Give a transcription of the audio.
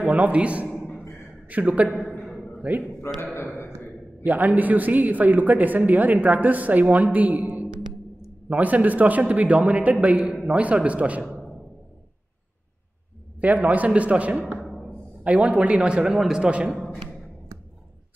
One of these, you should look at, right? Yeah, and if you see, if I look at SNDR in practice, I want the noise and distortion to be dominated by noise or distortion. If I have noise and distortion, I want only noise, I don't want distortion.